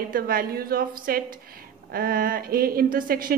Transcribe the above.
The values of set A intersection.